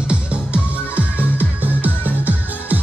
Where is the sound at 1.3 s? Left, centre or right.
Right.